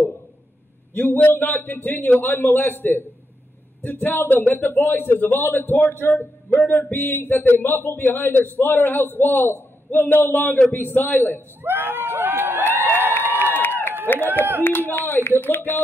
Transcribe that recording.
You will not continue unmolested. To tell them that the voices of all the tortured, murdered beings that they muffle behind their slaughterhouse walls will no longer be silenced. And that the pleading eyes that look out